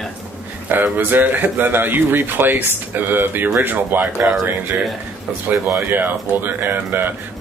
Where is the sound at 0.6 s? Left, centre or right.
Right.